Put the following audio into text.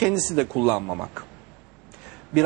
Kendisi de kullanmamak. Bir